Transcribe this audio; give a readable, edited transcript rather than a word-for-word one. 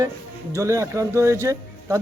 জলে আক্রান্ত হয়েছে।